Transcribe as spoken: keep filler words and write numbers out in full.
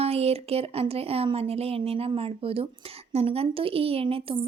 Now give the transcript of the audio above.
Hair care ಅಂದರೆ ಮನೇಲೇ ಎಣ್ಣೆನ ಮಾಡ್ಬೋದು. ನನಗಂತೂ ಈ ಎಣ್ಣೆ ತುಂಬ.